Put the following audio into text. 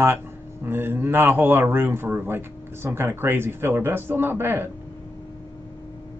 Not a whole lot of room for like some kind of crazy filler, but that's still not bad.